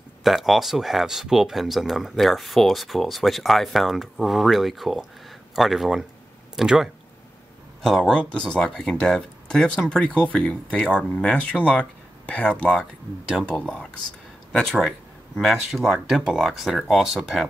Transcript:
That also have spool pins in them. They are full spools, which I found really cool. All right, everyone, enjoy. Hello world, this is Lockpicking Dev. Today I have something pretty cool for you. They are Masterlock Padlock Dimple Locks. That's right, Masterlock Dimple Locks that are also padlocks.